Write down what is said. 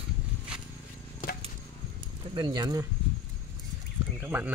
Rất đơn giản nha. Còn các bạn.